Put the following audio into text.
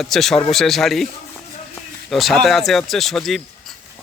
হচ্ছে সর্বশেষ হাড়ি। তো সাথে আছে হচ্ছে সজীব।